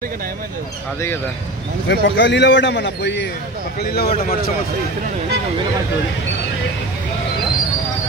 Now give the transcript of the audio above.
అదే కదా, మేము పక్క నీళ్ళు పడ్డామన్న, పోయి పక్క నీళ్ళు పడ్డాం, వర్షం వస్తుంది.